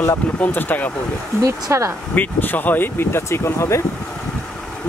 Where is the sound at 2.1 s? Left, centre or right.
Left.